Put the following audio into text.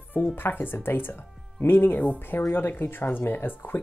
Full packets of data, meaning it will periodically transmit as quick.